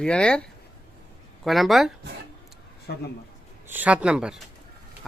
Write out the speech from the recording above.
সিরিয়ালের কয় নাম্বার? 7 নম্বর। 7 নাম্বার।